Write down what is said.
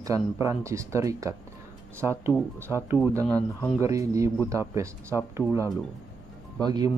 Prancis terikat 1-1 dengan Hungary di Budapest Sabtu lalu. Bagi.